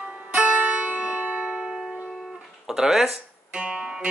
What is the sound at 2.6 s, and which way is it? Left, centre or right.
Speech, centre.